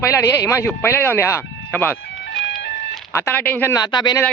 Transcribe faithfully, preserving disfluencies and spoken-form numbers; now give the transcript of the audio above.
पहिला ये हिमांशू, पहिला जाऊन दे. हा, शाबास. आता काय टेन्शन ना, आता बेने.